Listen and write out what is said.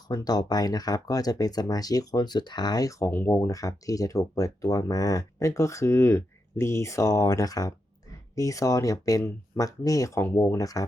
คนต่อไปนะครับก็จะเป็นสมาชิกคนสุดท้ายของวงนะครับที่จะถูกเปิดตัวมา นั่นก็คือลีซอนะครับ ลีซอเนี่ยเป็นมักเน่ของวงนะครับ